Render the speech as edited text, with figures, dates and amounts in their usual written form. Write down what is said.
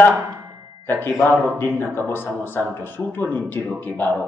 Ka kibaaroo dii n na ka bo saŋo santo, suutoo niŋ tiloo kibaaroo.